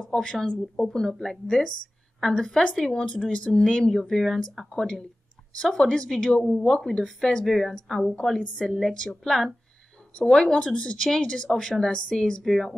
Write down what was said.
Options will open up like this, and the first thing you want to do is to name your variant accordingly. So for this video, we'll work with the first variant and we'll call it Select Your Plan. So what you want to do is to change this option that says variant.